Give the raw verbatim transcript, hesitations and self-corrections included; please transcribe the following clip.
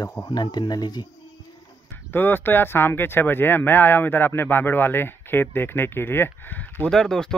देखो नंतिन नली जी। तो दोस्तों यार शाम के छः बजे हैं, मैं आया हूँ इधर अपने बाबेड़ वाले खेत देखने के लिए। उधर दोस्तों।